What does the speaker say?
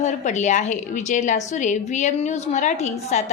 भर पडली आहे. Vijay Lasure, VM news Marathi, Satara.